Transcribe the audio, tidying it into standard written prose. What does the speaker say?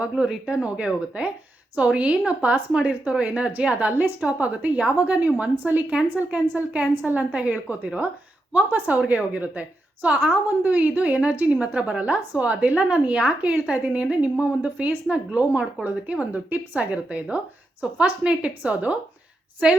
ಯಾವಾಗಲೂ ರಿಟರ್ನ್ ಹೋಗೇ ಹೋಗುತ್ತೆ. ಸೊ ಅವ್ರು ಏನು ಪಾಸ್ ಮಾಡಿರ್ತಾರೋ ಎನರ್ಜಿ, ಅದು ಅಲ್ಲೇ ಸ್ಟಾಪ್ ಆಗುತ್ತೆ. ಯಾವಾಗ ನೀವು ಮನಸ್ಸಲ್ಲಿ cancel, cancel, cancel ಅಂತ ಹೇಳ್ಕೊತಿರೋ, ವಾಪಸ್ ಅವ್ರಿಗೆ ಹೋಗಿರುತ್ತೆ. ಸೊ ಆ ಒಂದು ಇದು ಎನರ್ಜಿ ನಿಮ್ಮ ಹತ್ರ ಬರಲ್ಲ. ಸೊ ಅದೆಲ್ಲ ನಾನು ಯಾಕೆ ಹೇಳ್ತಾ ಇದ್ದೀನಿ ಅಂದರೆ, ನಿಮ್ಮ ಒಂದು ಫೇಸ್ನ ಗ್ಲೋ ಮಾಡ್ಕೊಳ್ಳೋದಕ್ಕೆ ಒಂದು ಟಿಪ್ಸ್ ಆಗಿರುತ್ತೆ ಇದು. ಸೊ ಫಸ್ಟ್ನೇ ಟಿಪ್ಸ್ ಅದು. ಸೆಲ್ಫ್.